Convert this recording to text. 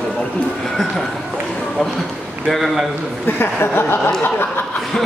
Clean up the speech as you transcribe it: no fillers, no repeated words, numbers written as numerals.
Dia akan langsung.